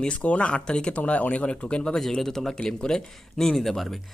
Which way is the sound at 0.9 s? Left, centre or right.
Left.